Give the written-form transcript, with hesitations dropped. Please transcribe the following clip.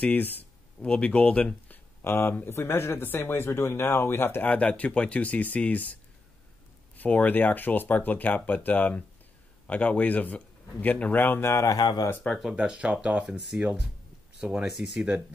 Cc's will be golden. If we measured it the same way as we're doing now, we'd have to add that 2.2 cc's for the actual spark plug cap, but I got ways of getting around that. I have a spark plug that's chopped off and sealed, so when I CC the